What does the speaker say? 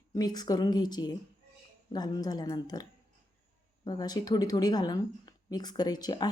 Mix करून घ्यायची आहे. घालून झाल्यानंतर बघा, अशी थोडी थोडी घालून मिक्स करायची आहे.